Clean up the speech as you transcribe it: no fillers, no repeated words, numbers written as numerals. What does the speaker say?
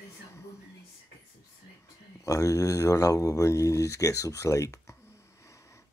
This old woman needs to get some sleep too. Oh, you're an old woman, you need to get some sleep.